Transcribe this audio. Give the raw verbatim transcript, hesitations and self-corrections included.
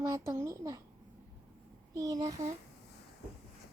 มาตรงนี้หน่อย นี่นะคะ